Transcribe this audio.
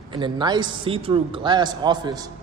In a nice see-through glass office.